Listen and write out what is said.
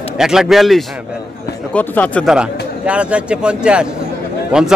1,42,000। কত চাচ্ছে তারা? তারা চাচ্ছে 50। 50।